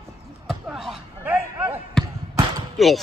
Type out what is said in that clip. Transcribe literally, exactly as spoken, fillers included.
Oh.